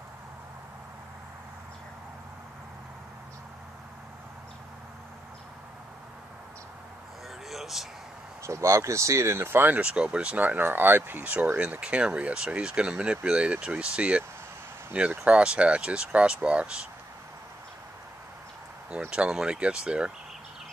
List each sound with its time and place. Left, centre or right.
7.4 s speech: centre
8.4 s speech: right
9.8 s speech: centre
19.0 s speech: centre